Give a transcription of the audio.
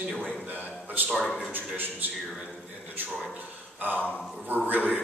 Continuing that, but starting new traditions here in Detroit. We're really